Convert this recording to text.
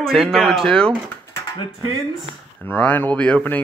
Tin number 2. The tins. And Ryan will be opening.